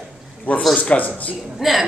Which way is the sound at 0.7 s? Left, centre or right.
Left.